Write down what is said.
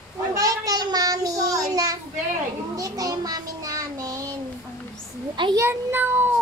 Hindi kay mami na. Hindi kay mami namin. Ayan na.